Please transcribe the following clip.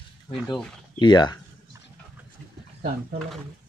Window. Iya. Cantol.